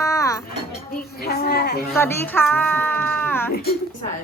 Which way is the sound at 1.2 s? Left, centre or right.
Left.